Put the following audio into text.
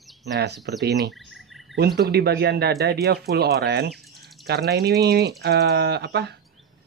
Nah, seperti ini. Untuk di bagian dada dia full orange karena ini apa?